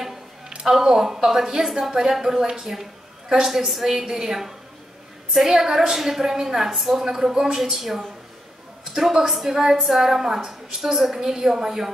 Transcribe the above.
Алло, по подъездам парят бурлаки, каждый в своей дыре. Цари огорошили променад, словно кругом житье. В трубах спивается аромат, что за гнилье мое?